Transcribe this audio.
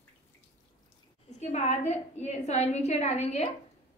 इसके बाद ये सॉइल मिक्सचर डालेंगे।